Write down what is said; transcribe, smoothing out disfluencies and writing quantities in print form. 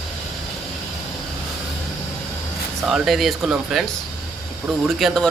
Salt అయితే వేసుకున్నాం friends. ఇప్పుడు ఉడికేంత వరకు.